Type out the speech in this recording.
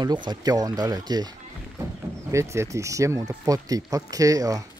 Lúc họ chọn đó là gì? Bé chỉ xé một cái bọt tỉ phát khê.